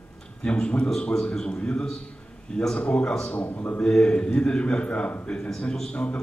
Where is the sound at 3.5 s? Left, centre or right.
Left.